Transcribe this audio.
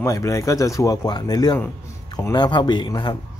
ใหม่ไปเลยก็จะชัวร์กว่าในเรื่องของหน้าผ้าเบรกนะครับ